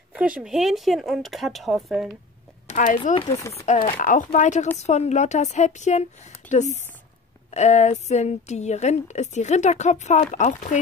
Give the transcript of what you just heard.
Frischem Hähnchen und Kartoffeln. Also, das ist auch weiteres von Lottas Häppchen. Das ist die Rinderkopfhaut, auch